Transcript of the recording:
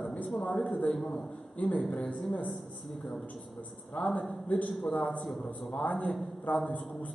Mi smo navikli da imamo ime i prezime, slika je obično sa desne strane, lični podaci, obrazovanje, radno iskustvo.